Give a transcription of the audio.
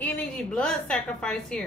Energy, blood sacrifice here.